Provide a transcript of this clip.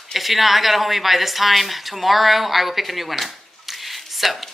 If you're not, I got a hold of me by this time tomorrow, I will pick a new winner. So.